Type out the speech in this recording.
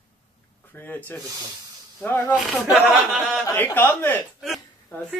Creativity. Ja, ik kan dit!